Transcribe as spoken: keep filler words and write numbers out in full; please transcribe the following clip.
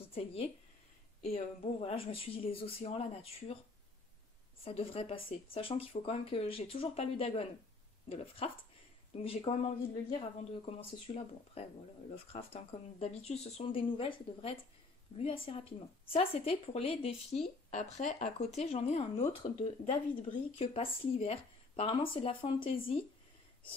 Hôtelier. Et euh, bon voilà, je me suis dit les océans, la nature, ça devrait passer. Sachant qu'il faut quand même que j'ai toujours pas lu Dagon de Lovecraft. Donc j'ai quand même envie de le lire avant de commencer celui-là. Bon après, voilà, Lovecraft, hein, comme d'habitude, ce sont des nouvelles, ça devrait être lu assez rapidement. Ça, c'était pour les défis. Après, à côté, j'en ai un autre de David Bry, Que passe l'hiver. Apparemment, c'est de la fantasy.